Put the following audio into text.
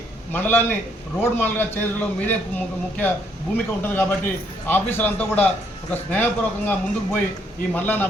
మండలాన్ని రోడ్ మండలంగా చేయడంలో మీదే ముఖ్య భూమిక ఉంటుంది. కాబట్టి ఆఫీసర్ అంతా కూడా ఒక స్నేహపూర్వకంగా ముందుకు పోయి ఈ మండలాన్ని.